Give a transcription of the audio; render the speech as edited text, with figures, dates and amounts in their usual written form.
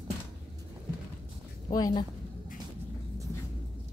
وينه؟